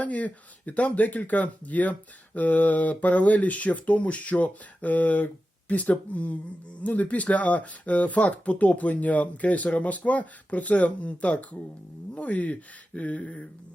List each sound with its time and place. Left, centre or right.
0.0 s speech: left